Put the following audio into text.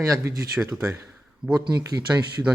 Jak widzicie tutaj błotniki, części do